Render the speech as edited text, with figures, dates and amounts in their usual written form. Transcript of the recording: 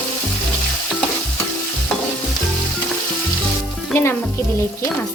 ഇനി നമുക്കിതിലേക്ക്